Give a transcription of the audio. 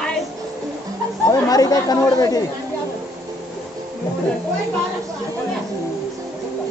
હવે મારી કઈ કન્વર્ટ બેઠી.